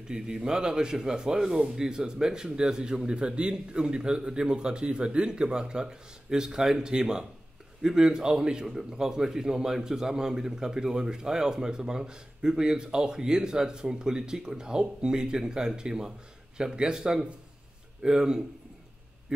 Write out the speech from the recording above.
Die mörderische Verfolgung dieses Menschen, der sich um die Demokratie verdient gemacht hat, ist kein Thema. Übrigens auch nicht, und darauf möchte ich nochmal im Zusammenhang mit dem Kapitel Römisch 3 aufmerksam machen, übrigens auch jenseits von Politik und Hauptmedien kein Thema. Ich habe gestern